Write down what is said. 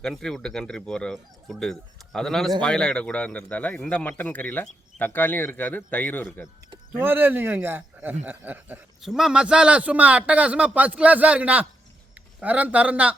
Country விட்டு country போகிற food இது. அதனால ஸ்பாயில் ஆகிடக்கூடாதுன்றதால இந்த மட்டன் கறியில் தக்காளியும் இருக்காது, தயிரும் இருக்காது. சோறே இல்லைங்க. சும்மா மசாலா சும்மா அட்டகாசமாக ஃபஸ்ட் கிளாஸாக இருக்குண்ணா. தரம் தரம் தான்.